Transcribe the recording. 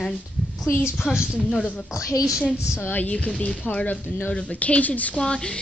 And please press the notification so that you can be part of the notification squad.